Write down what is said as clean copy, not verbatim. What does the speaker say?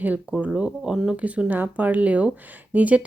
Help করলো। অন্য কিছু না পারলেও নিজের।